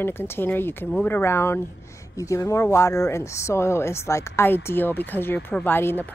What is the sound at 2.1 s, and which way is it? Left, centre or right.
A woman's voice, left.